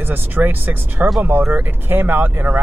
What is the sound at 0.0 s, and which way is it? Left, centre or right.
Speech, right.